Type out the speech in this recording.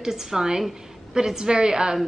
It's fine, but it's very